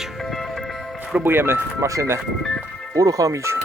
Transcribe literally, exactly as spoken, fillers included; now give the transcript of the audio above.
Spróbujemy maszynę uruchomić.